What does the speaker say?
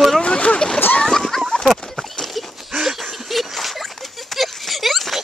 Went over the cliff.